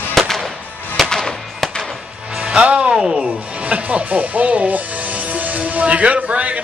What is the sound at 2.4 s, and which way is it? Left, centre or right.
Music, right.